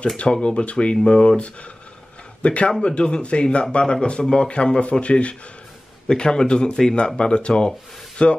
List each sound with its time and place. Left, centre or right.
0.2 s a man's voice: left